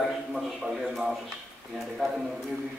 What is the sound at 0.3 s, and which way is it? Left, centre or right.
Speech, centre.